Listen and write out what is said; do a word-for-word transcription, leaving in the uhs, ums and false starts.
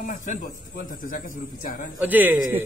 Mas Jan mbok pun dadosaken juru bicara. Oh, nggih.